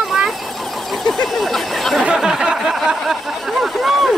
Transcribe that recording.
Mama.